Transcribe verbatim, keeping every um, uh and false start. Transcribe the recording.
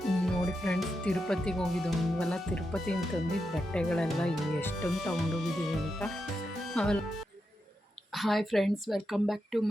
ನೋಡಿ ಫ್ರೆಂಡ್ಸ್, ತಿರುಪತಿಗೆ ಹೋಗಿದ್ದು ಅಂದ್ವಲ್ಲ, ತಿರುಪತಿಯಿಂದ ತಂದಿದ್ದ ಬಟ್ಟೆಗಳೆಲ್ಲ ಎಷ್ಟೊಂದು ತೊಗೊಂಡೋಗಿದ್ದೀವಿ ಅಂತ ಅವೆಲ್ಲ. Hi friends, welcome back to.